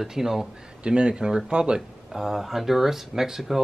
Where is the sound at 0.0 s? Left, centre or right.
Centre.